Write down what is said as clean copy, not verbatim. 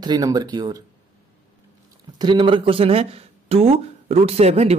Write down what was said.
3 number की ओर। 3 number का question है 2 √7।